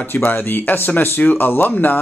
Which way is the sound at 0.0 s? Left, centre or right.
Left.